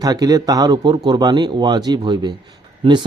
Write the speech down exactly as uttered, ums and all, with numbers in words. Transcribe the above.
থাকিলে তাহার উপর কোরবানি ওয়াজিব হইবে। নিসাব।